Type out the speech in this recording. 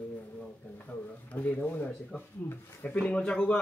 ꯀꯩꯅꯣ ꯇꯧꯔꯒ ꯃꯟꯗꯦꯗ ꯎꯅꯔꯁꯤꯀꯣ꯫ ꯍꯦꯄꯤ ꯅꯤꯉꯣꯜ ꯆꯥꯛꯀꯧꯕ꯫